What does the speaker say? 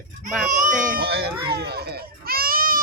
বাপরে।